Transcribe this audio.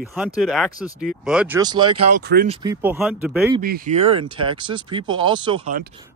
Hunted axis deer. But just like how cringe people hunt DaBaby here in Texas, people also hunt